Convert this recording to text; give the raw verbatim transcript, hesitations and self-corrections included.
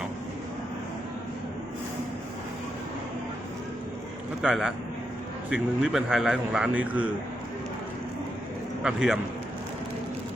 เข้าใจแล้ว สิ่งหนึ่งที่เป็นไฮไลท์ของร้านนี้คือ กระเทียม